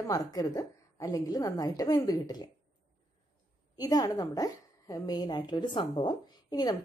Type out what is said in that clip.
മറക്കരുത്, അല്ലെങ്കിൽ നന്നായിട്ട് വെന്ത് കിട്ടില്ല. ഇതാണ് നമ്മുടെ മെയിൻ ആയിട്ടുള്ളൊരു സംഭവം. ഇനി നമുക്ക്